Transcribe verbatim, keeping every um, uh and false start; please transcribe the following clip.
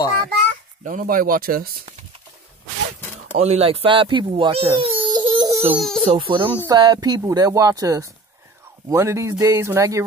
Don't nobody watch us. Only like five people watch us. So, so for them five people that watch us, one of these days when I get